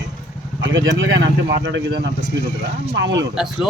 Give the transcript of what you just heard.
అలాగే జనరల్గా ఆయన అంతే మాట్లాడే విధానం అంత స్పీడ్ ఉంటుందా, మామూలుగా ఉంటుందా? స్లో.